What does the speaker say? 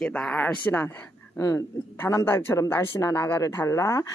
날씬한 다남다육처럼 날씬한 아가를 달라.